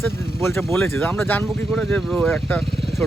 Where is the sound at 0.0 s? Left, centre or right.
Centre.